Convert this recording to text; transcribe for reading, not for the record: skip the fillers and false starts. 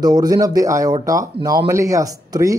The origin of the aorta normally has three